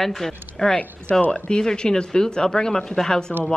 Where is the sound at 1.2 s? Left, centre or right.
Left.